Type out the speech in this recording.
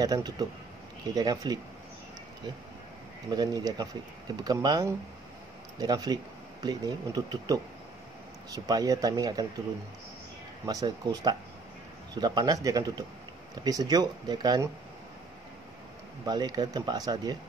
Akan tutup. Okay, dia akan flip. Okay. Macam ni dia akan flip. Dia berkembang, dia akan flip plate ni untuk tutup supaya timing akan turun masa cold start. Sudah panas dia akan tutup. Tapi sejuk dia akan balik ke tempat asal dia.